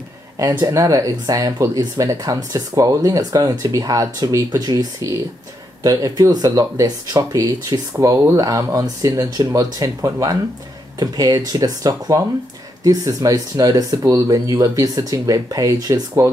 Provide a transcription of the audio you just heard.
And another example is when it comes to scrolling, it's going to be hard to reproduce here, though it feels a lot less choppy to scroll on CyanogenMod 10.1 compared to the stock ROM. This is most noticeable when you are visiting web pages, scrolling.